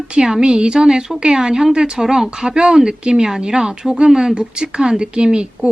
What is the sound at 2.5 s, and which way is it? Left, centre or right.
A woman's voice, right.